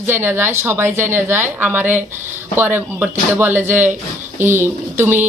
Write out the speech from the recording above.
জেনে যায়, সবাই জেনে যায়। আমারে পরবর্তীতে বলে যে তুমি।